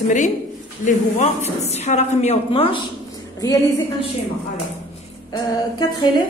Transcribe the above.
التمرين اللي هو في الصفحة رقم 112، réaliser un schéma. Alors, 4 élèves.